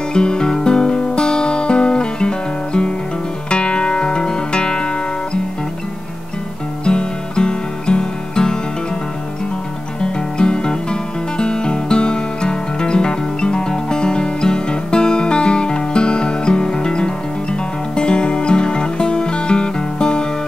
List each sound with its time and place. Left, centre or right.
0.1 s music: left
6.8 s music: left
9.9 s music: left